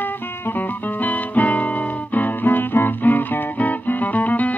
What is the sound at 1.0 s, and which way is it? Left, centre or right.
Music, left.